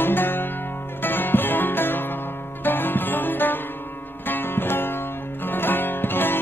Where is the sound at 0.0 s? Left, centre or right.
Left.